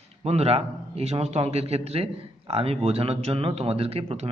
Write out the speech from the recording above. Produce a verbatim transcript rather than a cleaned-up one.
বন্ধুরা, এই সমস্ত অঙ্কের ক্ষেত্রে আমি বোঝানোর জন্য তোমাদেরকে প্রথমে।